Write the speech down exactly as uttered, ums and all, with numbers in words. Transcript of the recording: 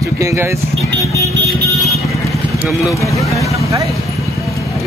चुके हैं गाइस हम लोग।